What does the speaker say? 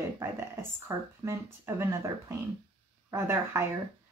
By the escarpment of another plain, rather higher,